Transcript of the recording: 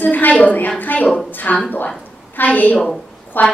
是它有怎样？它有长短，它也有宽。